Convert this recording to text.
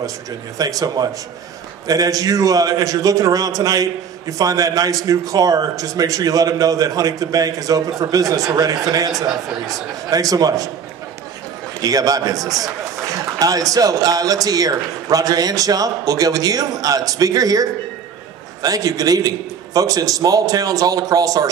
West Virginia. Thanks so much. And as you're looking around tonight, you find that nice new car, just make sure you let them know that Huntington Bank is open for business. We're ready to finance that for you. So thanks so much. You got my business. Let's see here. Roger Hanshaw, we'll go with you. Speaker here. Thank you. Good evening. Folks, in small towns all across our